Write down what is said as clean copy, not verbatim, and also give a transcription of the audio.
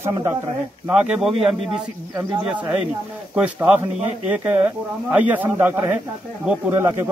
Doctor है ना कि वो भी MBBS है ही नहीं, कोई स्टाफ नहीं है। एक ISM doctor है, वो पूरे इलाके को।